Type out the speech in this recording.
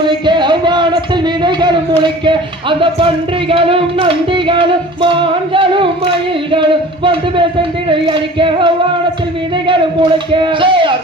முளைக்க, வானத்தில் விதைகளும் முளைக்க, அந்த பன்றிகளும் நந்திகளும் மான்களும் மயில்களும் வந்து மேசந்தினை அழிக்க, வானத்தில் விதைகளும் முளைக்க.